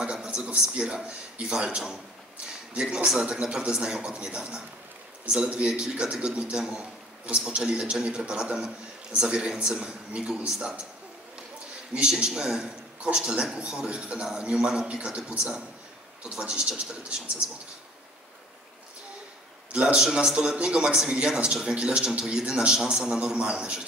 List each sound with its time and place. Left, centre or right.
0.0 s a man's voice: centre
2.8 s speech: centre
9.7 s speech: centre
11.9 s a man's voice: centre
19.7 s speech: centre
23.1 s a man's voice: right